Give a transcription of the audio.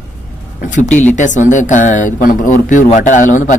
50 litres வந்து இது பண்ண ஒரு பியூர் வாட்டர். அதில் வந்து.